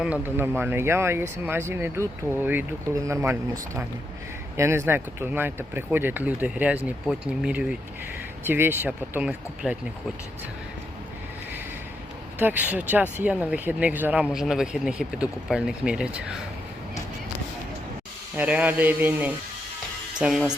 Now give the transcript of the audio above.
Надо нормально. Я, якщо в магазин йду, то йду, коли в нормальному стані. Я не знаю, як то, знаєте, приходять люди грязні, потні, міряють ті вещи, а потім їх купляти не хочеться. Так що час є на вихідних жара, може, на вихідних і піду купальник мірять. Реалії війни. Це в нас.